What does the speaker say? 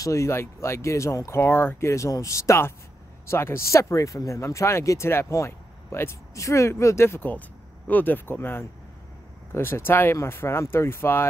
Like get his own car, get his own stuff, so I can separate from him. I'm trying to get to that point, but it's really, really difficult. Real difficult, man. Because I said, Ty ain't my friend. I'm 35.